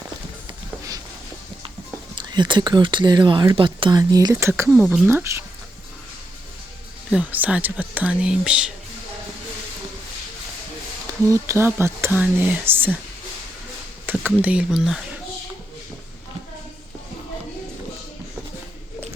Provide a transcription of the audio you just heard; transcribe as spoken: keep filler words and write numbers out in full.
Yatak örtüleri var. Battaniyeli takım mı bunlar? Yok, sadece battaniyeymiş. Bu da battaniyesi. Takım değil bunlar.